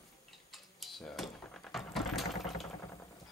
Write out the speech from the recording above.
So.